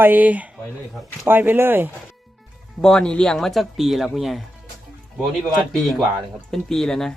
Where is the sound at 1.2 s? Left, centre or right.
Right.